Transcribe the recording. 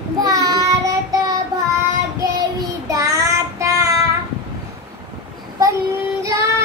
Bharat Bhagya Vidhata. Punjab.